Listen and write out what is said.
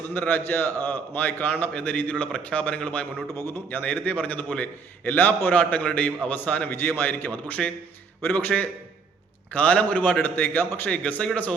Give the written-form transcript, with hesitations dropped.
സ്വതന്ത്ര രാജ്യമായി കാണണം എന്ന രീതിയിലുള്ള പ്രഖ്യാപനങ്ങളുമായി മുന്നോട്ട് പോകുന്നു. ഞാൻ നേരത്തെ പറഞ്ഞതുപോലെ എല്ലാ പോരാട്ടങ്ങളുടെയും അവസാന വിജയമായിരിക്കും അത്. പക്ഷേ ഒരുപക്ഷെ കാലം ഒരുപാട് എടുത്തേക്കാം. പക്ഷേ ഗസയുടെ